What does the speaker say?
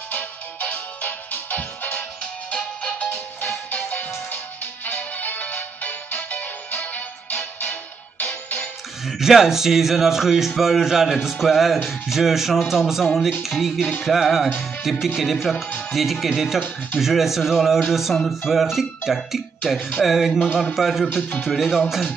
Je suis un autruche, Paul Jeannette Square. Je chante en faisant des clics et des claques, des pics et des plocs, des tics et des tocs. Mais je laisse dans la je sens le faire tic-tac, tic-tac. Avec mon grand pas, je fais toutes les dents.